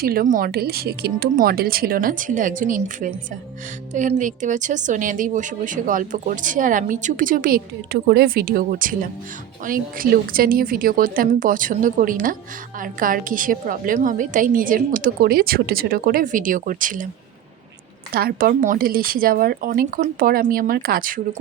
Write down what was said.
ছিল মডেল, সে কিন্তু মডেল ছিল না, ছিল একজন ইনফ্লুয়েন্সার। তো এখানে দেখতে পাচ্ছ সোনিয়াদি বসে বসে গল্প করছে, আর আমি চুপি চুপি একটু একটু করে ভিডিও করছিলাম। অনেক লোক জানিয়ে ভিডিও করতে আমি পছন্দ করি না, আর কার কিসে প্রবলেম হবে, তাই নিজের মতো করে ছোটো ছোটো করে ভিডিও করছিলাম। তারপর মডেল এসে যাওয়ার অনেকক্ষণ পর আমি আমার কাজ শুরু।